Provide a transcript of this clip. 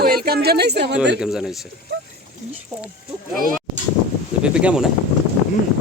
Welcome জানাইছে আমাদের। Welcome জানাইছে। পেঁপে কেমন? হ্যাঁ।